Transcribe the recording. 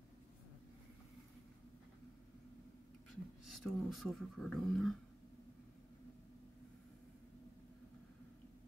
Still no silver card on there.